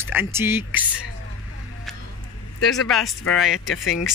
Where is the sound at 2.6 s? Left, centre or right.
Centre.